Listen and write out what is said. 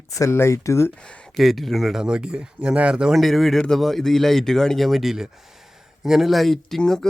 Pixel light ഇത് കയറ്റിയിട്ടുണ്ട് കേട്ടോ. നോക്കിയേ, ഞാൻ നേരത്തെ വണ്ടിയുടെ വീഡിയോ എടുത്തപ്പോൾ ഇത് ഈ ലൈറ്റ് കാണിക്കാൻ പറ്റിയില്ല. ഇങ്ങനെ ലൈറ്റിങ്ങൊക്കെ.